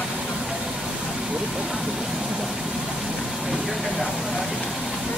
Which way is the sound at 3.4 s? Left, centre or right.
Centre.